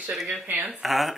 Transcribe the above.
Shitting your pants? Huh?